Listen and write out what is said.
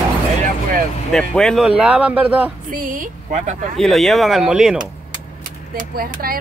Ella, pues, después lo lavan, ¿verdad? Sí. ¿Cuántas tortillas? Y lo llevan al molino. Después traer.